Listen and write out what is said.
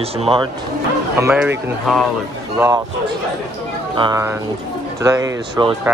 Mart, American Horlicks Lost, and today is really crowded.